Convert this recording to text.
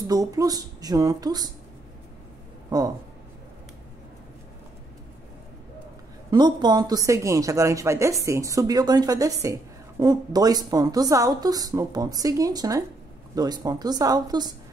Duplos juntos, ó. No ponto seguinte, agora a gente vai descer, a gente subiu, agora a gente vai descer. Dois pontos altos no ponto seguinte, né? Dois pontos altos.